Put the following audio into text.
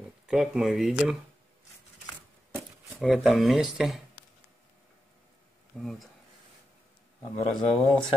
Как мы видим, в этом месте вот образовался.